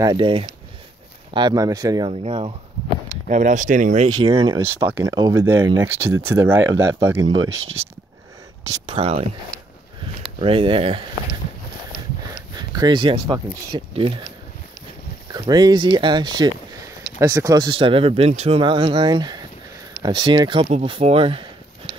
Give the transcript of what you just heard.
That day. I have my machete on me now. Yeah, but I was standing right here and it was fucking over there next to the right of that fucking bush. Just prowling. Right there. Crazy ass fucking shit, dude. Crazy ass shit. That's the closest I've ever been to a mountain lion. I've seen a couple before.